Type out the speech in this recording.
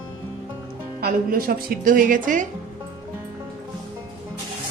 আলুগুলো সব সিদ্ধ হয়ে গেছে।